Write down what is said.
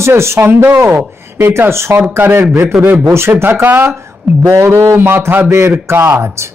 সন্দেহ এটা সরকারের ভেতরে বসে থাকা বড় মাথাদের কাজ।